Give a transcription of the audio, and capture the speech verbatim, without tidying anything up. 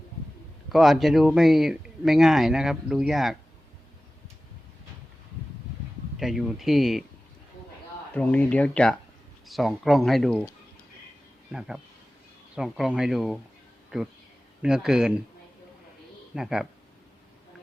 ก็อาจจะดูไม่ไม่ง่ายนะครับ ดูยาก จะอยู่ที่ ตรงนี้เดี๋ยวจะส่องกล้องให้ดู นะครับ ส่องกล้องให้ดูจุด เนื้อเกิน นะครับ